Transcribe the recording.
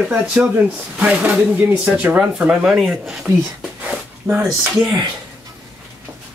If that children's python didn't give me such a run for my money, I'd be not as scared.